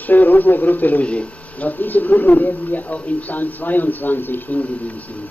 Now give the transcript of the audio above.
Trzy różne grupy ludzi. Und auf diese Gruppen werden wir auch im Psalm 22 hingewiesen.